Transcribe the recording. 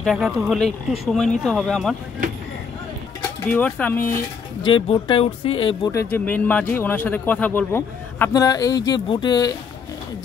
দেখাতে হলে একটু সময় নিতে হবে আমার। ভিউয়ার্স, আমি যে বোটটায় উঠছি এই বোটের যে মেন মাঝি, ওনার সাথে কথা বলবো। আপনারা এই যে বোটে